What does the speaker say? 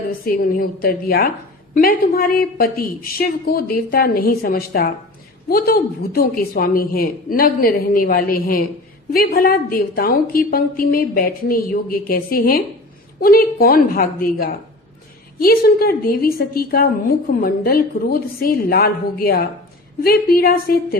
से उन्हें उत्तर दिया, मैं तुम्हारे पति शिव को देवता नहीं समझता। वो तो भूतों के स्वामी हैं, नग्न रहने वाले हैं। वे भला देवताओं की पंक्ति में बैठने योग्य कैसे हैं? उन्हें कौन भाग देगा? ये सुनकर देवी सती का मुखमंडल क्रोध से लाल हो गया। वे पीड़ा से।